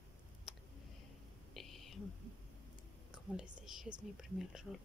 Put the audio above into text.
Como les dije, es mi primer role.